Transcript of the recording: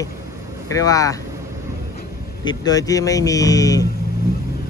เรียกว่า ติดโดยที่ไม่มี